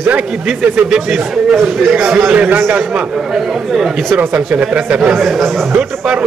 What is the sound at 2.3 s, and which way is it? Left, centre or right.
Speech, right.